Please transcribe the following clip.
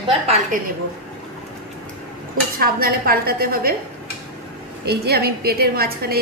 একবার পাল্টে নেব, খুব সাবধানে পাল্টাতে হবে। এই যে আমি পেটের মাঝখানে।